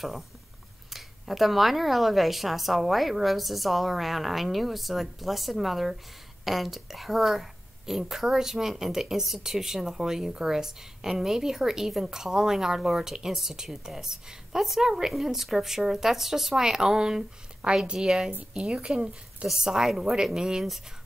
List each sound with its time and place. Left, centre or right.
0.9 s a woman's voice: centre
19.4 s a woman's voice: centre